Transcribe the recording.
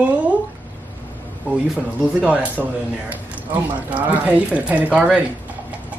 Oh, you finna lose. Look at all that soda in there. Oh my God. You finna panic already.